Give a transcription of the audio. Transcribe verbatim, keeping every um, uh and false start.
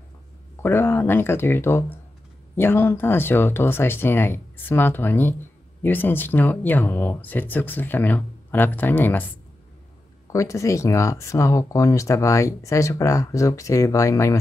これは何かというと、イヤホン端子を搭載していないスマートフォンに有線式のイヤホンを接続するためのアダプターになります。こういった製品はスマホを購入した場合、最初から付属している場合もあります。